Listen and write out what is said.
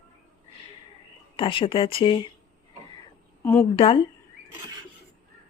তার সাথে আছে মুগ ডাল।